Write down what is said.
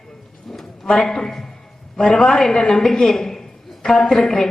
வரட்டும், வருவார் என்ற நம்பிக்கையில் காத்திருக்கிறேன்.